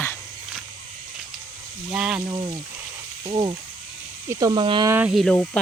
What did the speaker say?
Yan, oh. Oh. Ito mga hilaw pa.